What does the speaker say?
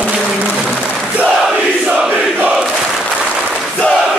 Zabij!